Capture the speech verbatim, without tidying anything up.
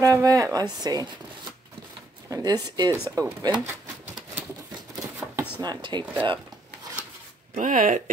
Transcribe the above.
Of it. Let's see. And this is open. It's not taped up, but